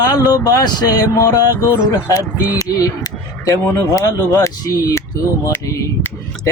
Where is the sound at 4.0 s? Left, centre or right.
Left.